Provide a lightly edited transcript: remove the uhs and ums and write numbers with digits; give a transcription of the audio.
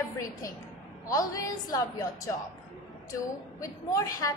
Everything. Always love your job. Do with more happiness.